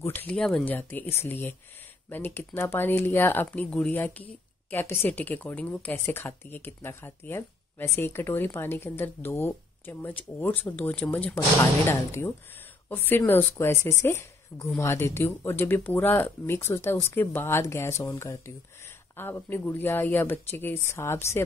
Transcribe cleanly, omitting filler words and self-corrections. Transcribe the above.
गुठलियाँ बन जाती है। इसलिए मैंने कितना पानी लिया अपनी गुड़िया की कैपेसिटी के अकॉर्डिंग, वो कैसे खाती है, कितना खाती है। वैसे एक कटोरी पानी के अंदर 2 चम्मच ओट्स और 2 चम्मच मखाने डालती हूँ और फिर मैं उसको ऐसे ऐसे घुमा देती हूँ और जब ये पूरा मिक्स होता है उसके बाद गैस ऑन करती हूँ। आप अपनी गुड़िया या बच्चे के हिसाब से।